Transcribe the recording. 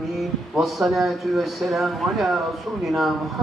Vessalatu vesselamu ala Resulina Muhammed.